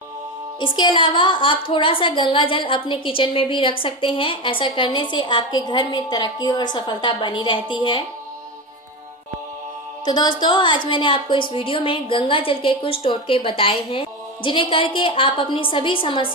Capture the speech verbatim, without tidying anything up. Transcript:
इसके अलावा आप थोड़ा सा गंगा जल अपने किचन में भी रख सकते हैं। ऐसा करने से आपके घर में तरक्की और सफलता बनी रहती है। तो दोस्तों, आज मैंने आपको इस वीडियो में गंगा जल के कुछ टोटके बताए हैं, जिन्हें करके आप अपनी सभी समस्या।